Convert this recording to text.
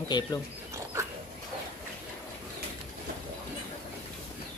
Kịp luôn.